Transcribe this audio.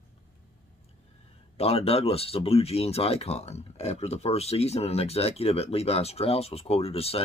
Donna Douglas is a blue jeans icon. After the first season, an executive at Levi Strauss was quoted as saying,